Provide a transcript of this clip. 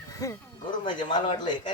गुरु म्हणजे मला वाटलं हे काय.